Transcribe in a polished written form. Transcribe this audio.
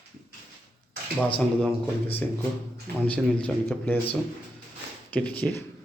బాసన్లు తోముకోనికి sink, మనిషి నిల్చోనికి place, కిటికీ.